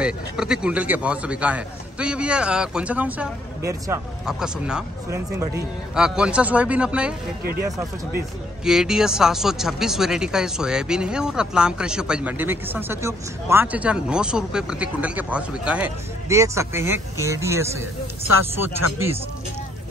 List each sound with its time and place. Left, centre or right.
0.0 s speech: centre
8.6 s speech: centre